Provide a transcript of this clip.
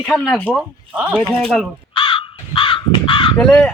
খান রাখবো, বই থেকে গল্প। তাহলে।